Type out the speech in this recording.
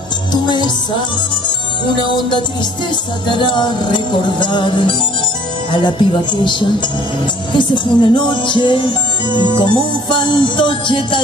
Tu mesa, una honda tristeza te hará recordar a la piba aquella que se fue una noche y como un fantoche tal.